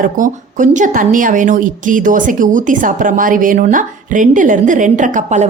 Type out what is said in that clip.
இருக்கும். கொஞ்சம் தண்ணியாக வேணும், இட்லி தோசைக்கு ஊற்றி சாப்பிட்ற மாதிரி வேணும்னா 2லேருந்து 2.5 கப் அளவு.